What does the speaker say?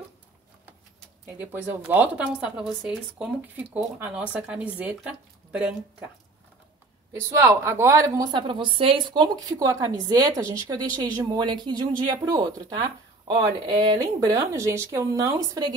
E depois eu volto pra mostrar pra vocês como que ficou a nossa camiseta branca. Pessoal, agora eu vou mostrar pra vocês como que ficou a camiseta, gente, que eu deixei de molho aqui de um dia pro outro, tá? Olha, lembrando, gente, que eu não esfreguei.